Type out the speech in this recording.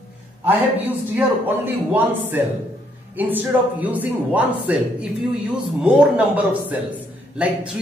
I have used here only one cell. Instead of using one cell, if you use more number of cells, like 3